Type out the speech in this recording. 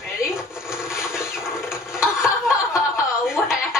Ready? Oh, wow.